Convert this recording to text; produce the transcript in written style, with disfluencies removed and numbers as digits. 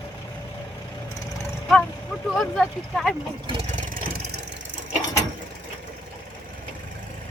फार कुठवर जाते काय माहिती.